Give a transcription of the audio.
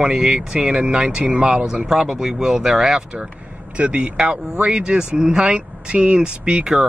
2018 and 19 models, and probably will thereafter, to the outrageous 19 speaker